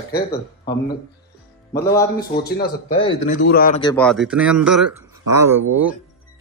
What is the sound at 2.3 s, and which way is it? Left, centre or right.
Speech, left.